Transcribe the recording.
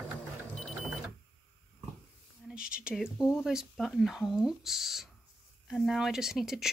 Managed to do all those buttonholes, and now I just need to